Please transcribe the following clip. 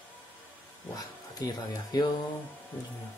Buah, aquí radiación. Dios mío.